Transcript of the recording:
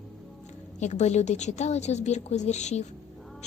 Якби люди читали цю збірку з віршів,